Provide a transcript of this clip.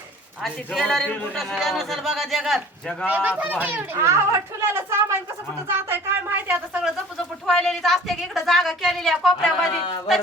अशी टेलरिंग कुठं सुद्धा नसेल बघा जगात. जगात भारी. आहो, ठुलाला सामान कसं कुठं जात आहे काय माहिती. आता सगळं जपू जपू ठेवायलेलीच असते की इकडे जागा केलेली आहे कोपऱ्यामध्ये. हा, बरोबर.